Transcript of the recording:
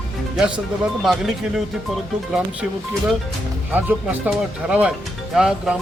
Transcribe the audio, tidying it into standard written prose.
या संदर्भात मागणी केली होती, परंतु ग्रामसेवकीनं हा जो प्रस्ताव ठराव आहे ह्या ग्राम.